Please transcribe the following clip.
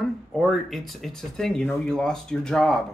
Or it's a thing, you know, you lost your job.